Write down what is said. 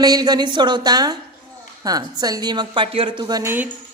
येईल गणित सोडवता? हां, चल मग पाटीवर तू गणित.